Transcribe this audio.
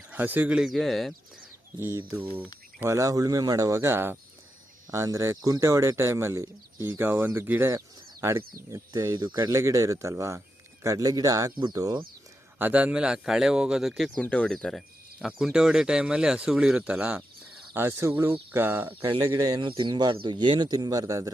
ಹಸುಗಳಿಗೆ ಇದು ಹೊಲ ಉಳುಮೆ ಮಾಡುವಾಗ, ಅಂದರೆ ಕುಂಟೆ ಹೊಡೆಯೋ ಟೈಮಲ್ಲಿ, ಈಗ ಒಂದು ಗಿಡ ಇದು ಕಡಲೆ ಗಿಡ ಇರುತ್ತಲ್ವ, ಕಡಲೆ ಗಿಡ ಹಾಕ್ಬಿಟ್ಟು ಅದಾದಮೇಲೆ ಆ ಕಳೆ ಹೋಗೋದಕ್ಕೆ ಕುಂಟೆ ಹೊಡಿತಾರೆ. ಆ ಕುಂಟೆ ಹೊಡೆಯೋ ಟೈಮಲ್ಲಿ ಹಸುಗಳು ಇರುತ್ತಲ್ಲ, ಆ ಹಸುಗಳು ಕಡಲೆ ಗಿಡ ಏನು ತಿನ್ನಬಾರ್ದು, ಏನು ತಿನ್ನಬಾರ್ದು.